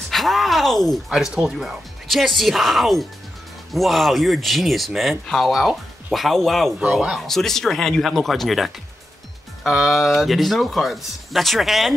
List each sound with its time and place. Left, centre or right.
0.1 s speech: centre
6.8 s speech: centre
7.2 s speech: centre